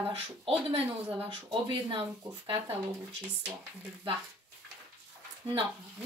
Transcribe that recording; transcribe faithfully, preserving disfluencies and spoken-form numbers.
Vašu odmenu za vašu objednávku v katalógu číslo dva. No,